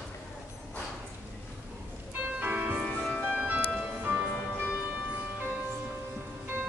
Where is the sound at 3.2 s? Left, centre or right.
Right.